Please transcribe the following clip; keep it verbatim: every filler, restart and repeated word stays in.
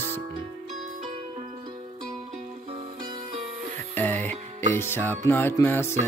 Ey, ich hab Nightmares.